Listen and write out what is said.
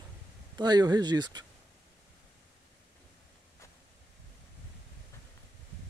Tá aí o registro.